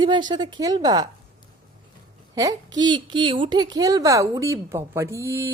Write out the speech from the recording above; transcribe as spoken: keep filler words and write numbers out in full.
ভাইয়ের সাথে খেলবা? হ্যাঁ, কি কি উঠে খেলবা? উড়ি বাবারি।